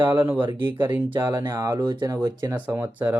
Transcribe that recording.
వర్గీకరించాలనే ఆలోచన వచ్చిన సంవత్సరం?